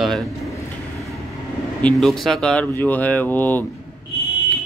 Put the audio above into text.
है। इंडोक्साकार्ब जो है वो।